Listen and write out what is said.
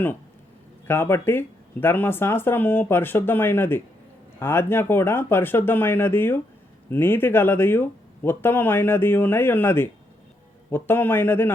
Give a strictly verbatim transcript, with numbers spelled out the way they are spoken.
కాబట్టి ధర్మశాస్త్రము పరిశుద్ధమైనది, ఆజ్ఞ కూడా పరిశుద్ధమైనదియు నీతి గలదియు ఉత్తమమైనదియునై ఉన్నది. ఉత్తమమైనది.